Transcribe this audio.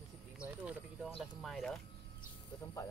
Lima tu, tapi kita orang dah semai dah. Tak sempat.